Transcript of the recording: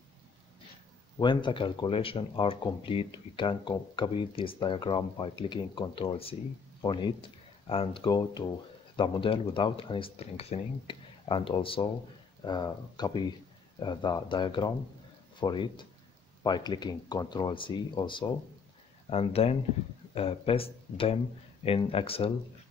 When the calculations are complete, we can copy this diagram by clicking Ctrl C on it and go to the model without any strengthening, and also copy the diagram for it by clicking Ctrl C also, and then paste them in Excel.